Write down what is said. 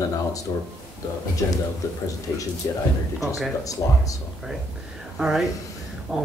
Announced or the agenda of the presentations yet either, they just got slots, so. Right, all right. All